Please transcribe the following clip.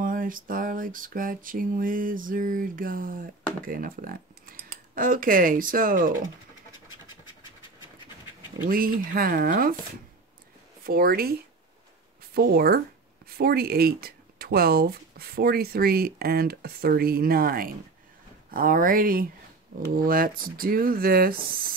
What a Starlic Scratching Wizard got. Okay, enough of that. Okay, so we have 44, 48, 12, 43, and 39. Alrighty, let's do this.